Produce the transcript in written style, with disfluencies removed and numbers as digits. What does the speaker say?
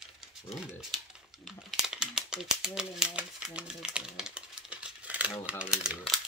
Ruined it. It's really nice when they do it. I don't know how they do it.